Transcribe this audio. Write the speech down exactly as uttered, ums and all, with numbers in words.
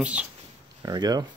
There we go.